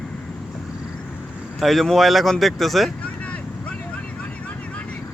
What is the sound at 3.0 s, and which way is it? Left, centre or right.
Vehicle, left.